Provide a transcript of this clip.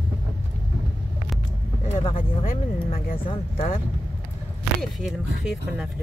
دابا غادي غير من ال magasin للدار، غير فيلم خفيف كنا في.